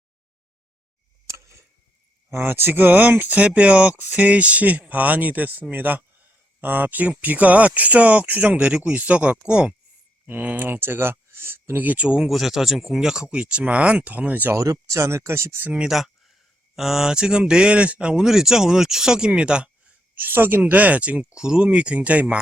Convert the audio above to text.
지금 새벽 3시 반이 됐습니다. 지금 비가 추적추적 내리고 있어 갖고, 제가 분위기 좋은 곳에서 지금 공략하고 있지만 더는 이제 어렵지 않을까 싶습니다. 지금 오늘이죠? 오늘 추석입니다. 추석인데 지금 구름이 굉장히